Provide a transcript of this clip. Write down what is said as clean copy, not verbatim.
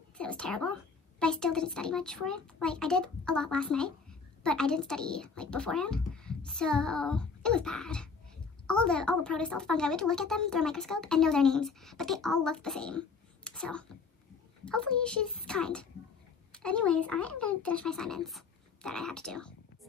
Said it was terrible, but I still didn't study much for it. Like, I did a lot last night, but I didn't study like beforehand, so it was bad. All the protists, all the fungi, we had to look at them through a microscope and know their names, but they all looked the same. So hopefully she's kind. Anyways, I am going to finish my assignments that I have to do.